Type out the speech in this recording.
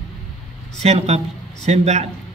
Sin قبل، sin بعد.